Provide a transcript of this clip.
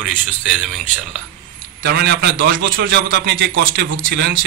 সুস্থ হয়ে যাবো ইনশাল্লাহ। তার মানে আপনার 10 বছর যাবত আপনি যে কষ্টে ভুগছিলেন,